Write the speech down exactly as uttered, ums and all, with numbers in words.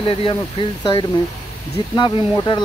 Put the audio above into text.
Area में field side में जितना भी मोटर।